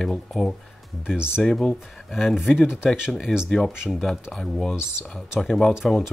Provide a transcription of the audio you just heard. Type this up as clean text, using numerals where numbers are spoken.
Enable or disable. And video detection is the option that I was talking about. If I want to